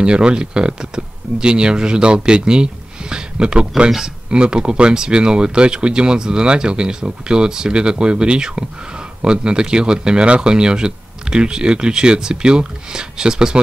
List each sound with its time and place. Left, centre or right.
0.0 s speech: centre